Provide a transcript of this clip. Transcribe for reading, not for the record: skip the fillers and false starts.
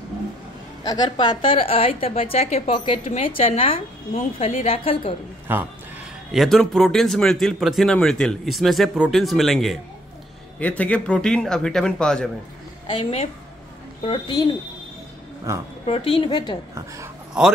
अगर पातर अइ तऽ बच्चा के पॉकेट में चना, मूंगफली राखल करू। हाँ, यातून प्रोटीन्स मिळतील, प्रथिनं मिळतील। इसमें से प्रोटीन्स मिलेंगे। এর থেকে প্রোটিন আর ভিটামিন পাওয়া যাবে। एहिमे प्रोटीन हाँ। प्रोटीन भेटत। हाँ, और।